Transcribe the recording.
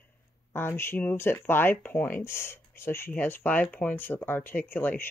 She moves at 5 points, so she has 5 points of articulation.